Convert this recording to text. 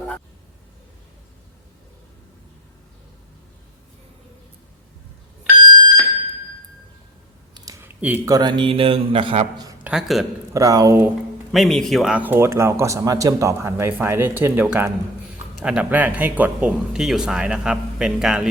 อีกกรณีหนึ่งนะครับ ถ้าเกิดเราไม่มี QR code เราก็สามารถเชื่อมต่อผ่าน Wi-Fi ได้เช่นเดียวกัน อันดับแรกให้กดปุ่มที่อยู่สายนะครับ เป็นการ